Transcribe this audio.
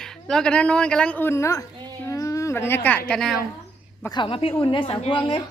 เราก็นอนกำลังอุ่นเนาะ บรรยากาศก็หนาว บ่เข้ามาพี่อุ่นเด้อสาวพวงเอ้ย.